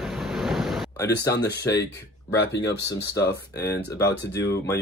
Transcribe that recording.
I just down the Shake, wrapping up some stuff and about to do my